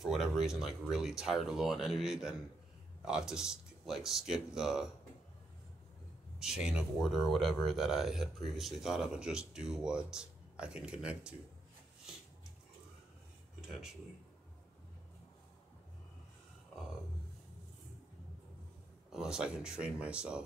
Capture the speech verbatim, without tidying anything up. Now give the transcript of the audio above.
For whatever reason, like really tired or low on energy, then I'll have to like skip the chain of order or whatever that I had previously thought of and just do what I can connect to, potentially. Um, unless I can train myself.